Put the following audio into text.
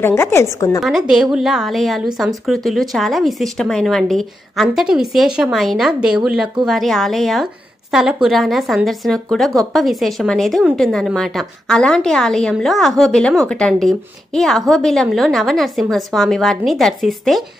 వివరంగా తెలుసుకుందాం. మన దేవుళ్ళ ఆలయాలు, సంస్కృతులు చాలా విశిష్టమైనవండి. అంతటి విశేషమైన దేవుళ్లకు వారి ఆలయ స్థల పురాణ సందర్శనకు కూడా గొప్ప విశేషం అనేది ఉంటుందన్నమాట. అలాంటి ఆలయంలో అహోబిలం ఒకటండి. ఈ అహోబిలంలో నవనరసింహస్వామి వారిని దర్శిస్తే